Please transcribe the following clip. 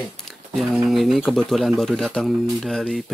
Yang ini kebetulan baru datang dari.